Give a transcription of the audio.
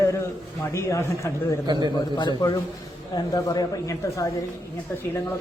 ഒരു മടിയാണ് കണ്ടുവരുന്നത്. പലപ്പോഴും എന്താ പറയുക, ഇങ്ങനത്തെ സാഹചര്യം, ഇങ്ങനത്തെ ശീലങ്ങളൊക്കെ.